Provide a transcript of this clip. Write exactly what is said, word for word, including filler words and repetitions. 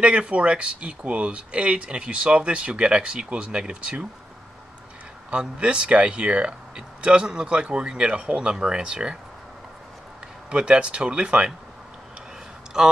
Negative four x equals eight, and if you solve this, you'll get x equals negative two. On this guy here, it doesn't look like we're gonna get a whole number answer, but that's totally fine.